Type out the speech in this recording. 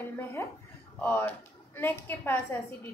में है और नेक के पास ऐसी।